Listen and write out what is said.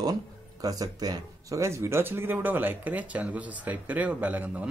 Loan कर सकते हैं। So guys, video अच्छी लगी तो वीडियो को लाइक करें, चैनल को सब्सक्राइब करें और बेल आइकन दबाना।